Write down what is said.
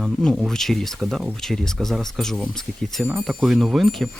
Ну, овочерізка, да, овочерізка. Зараз скажу вам, скільки ціна такої новинки.